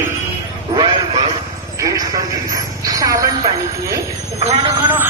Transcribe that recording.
Wear mask, get service. সাবান পানি দিয়ে ঘন ঘন।